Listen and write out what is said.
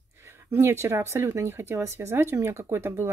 Мне вчера абсолютно не хотелось вязать, у меня какое-то было